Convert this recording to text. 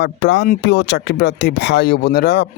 প্রাণপ্রিয় চাকরিপ্রার্থী ভাই ও বোনেরা,